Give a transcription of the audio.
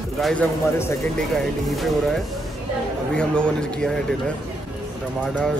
Guys अब हमारे second day का एंड यहीं पे हो रहा है। अभी हम लोगों ने किया है डिनर रमाडा।